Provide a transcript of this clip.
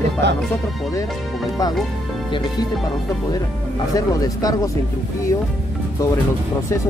Para nosotros poder, con el pago, que registre para nosotros poder hacer los descargos en Trujillo sobre los procesos.